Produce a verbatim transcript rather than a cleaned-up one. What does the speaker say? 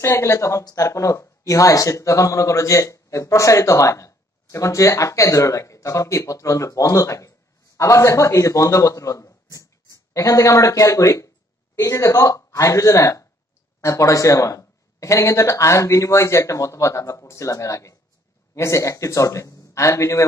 হয়ে গেলে তখন তার কোনো কি হয়, সে তখন মনে করো যে প্রসারিত হয় না, তখন সে আটকায় ধরে রাখে, তখন কি পত্ররন্ধ্র বন্ধ থাকে। আবার দেখো এই যে বন্ধ পত্ররন্ধ্র, এখান থেকে আমরা খেয়াল করি, এই যে দেখো hydrogen ion, potassium ion, এখানে কিন্তু একটা আয়ন বিনিময় যে একটা মতবাদ আমরা পড়ছিলাম এর আগে, ঠিক আছে, অ্যাক্টিভ সল্টে আয়ন বিনিময়।